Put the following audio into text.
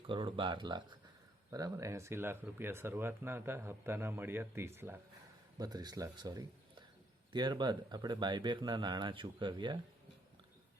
કરોડ 12 લાખ, બરાબર? 80 લાખ રૂપિયા શરૂઆતના હતા, હપ્તાના મળ્યા 30 લાખ, 32 લાખ, સોરી. ત્યારબાદ આપણે બાયબેકના નાણાં ચૂકવ્યા.